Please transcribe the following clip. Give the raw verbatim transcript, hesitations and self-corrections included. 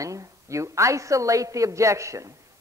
You isolate the objection.